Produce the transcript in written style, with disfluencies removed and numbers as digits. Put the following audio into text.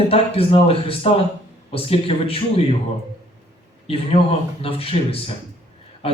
Не так пізнали Христа, оскільки ви чули Його і в Нього навчилися. А